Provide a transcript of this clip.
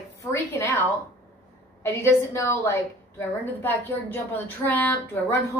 Freaking out. And he doesn't know, like, do I run to the backyard and jump on the tramp? Do I run home?